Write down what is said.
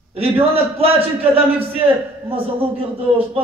Ребенок плачет, когда мы все «Мазало Гердош,